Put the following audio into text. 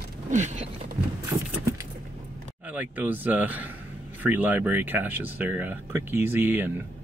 I like those free library caches. They're quick, easy, and